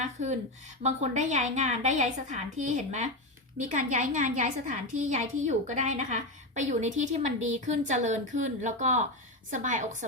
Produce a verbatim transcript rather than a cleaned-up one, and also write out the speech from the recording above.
ากขึ้น บางคนได้ย้ายงานได้ย้ายสถานที่เห็นไหมมีการย้ายงานย้ายสถานที่ย้ายที่อยู่ก็ได้นะคะ ไปอยู่ในที่ที่มันดีขึ้นเจริญขึ้น แล้วก็สบายอกส